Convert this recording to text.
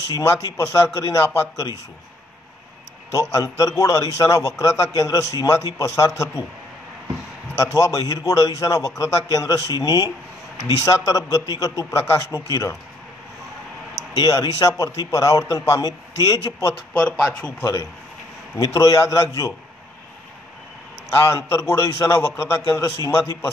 સીમાંથી પસાર કરીને આપાત કરીશું. તો અંતર્ગોળ અરીસાના વક્રતા કેન્દ્ર સીમાંથી પસાર થતું અથવા બહિર્ગોળ અરીસાના વક્રતા કેન્દ્ર સીની દિશા તરફ ગતિ કરતું પ્રકાશનું કિરણ એ અરીસા પરથી પરાવર્તન પામી તે જ પથ પર પાછું ફરે. મિત્રો, યાદ રાખજો, આ અંતર્ગોળ અરીસાના વક્રતા કેન્દ્ર સીમાંથી.